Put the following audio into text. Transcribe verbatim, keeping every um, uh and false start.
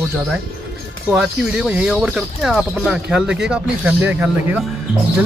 बहुत ज़्यादा है। तो आज की वीडियो को यहीं ओवर करते हैं। आप अपना ख्याल रखिएगा, अपनी फैमिली का ख्याल रखिएगा। जल्दी।